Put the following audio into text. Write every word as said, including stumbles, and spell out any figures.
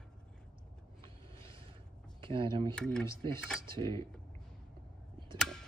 Okay, then we can use this to do it.